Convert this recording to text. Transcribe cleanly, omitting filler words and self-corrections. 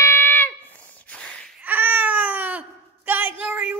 Ah! Guys, sorry.